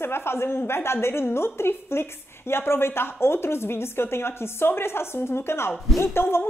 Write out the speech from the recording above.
Você vai fazer um verdadeiro Nutriflix e aproveitar outros vídeos que eu tenho aqui sobre esse assunto no canal. Então vamos